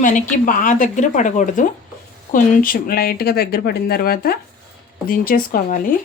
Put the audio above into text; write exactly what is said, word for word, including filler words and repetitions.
మనకి బాగా దగ్గర పడకూడదు, కొంచెం లైట్గా దగ్గర పడిన తర్వాత దించేసుకోవాలి.